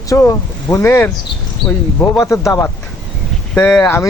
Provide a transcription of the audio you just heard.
বোনের ওই বৌভাতের দাবাত। তে আমি।